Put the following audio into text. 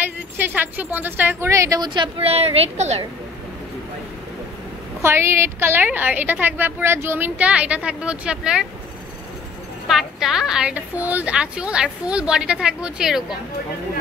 দিচ্ছে 750 টাকা করে। এটা হচ্ছে আপনার রেড কালার, খয়েরি রেড কালার। আর এটা থাকবে আপনার জমিনটা, এটা থাকবে হচ্ছে আপনার পাটটা, আর এটা ফুল আঁচল, আর ফুল বডিটা থাকবে হচ্ছে এরকম।